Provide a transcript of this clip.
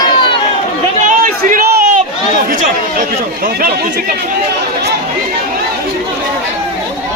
Jai Shriram.